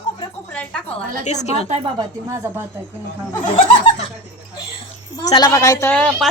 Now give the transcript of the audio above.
कोपऱ्या कोपऱ्याला टाकावा. तेच की. भात आहे बाबा, ते माझा भात आहे, कोणी खाऊ. चला बघा इथं.